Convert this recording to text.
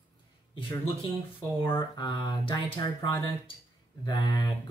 If you're looking for a dietary product that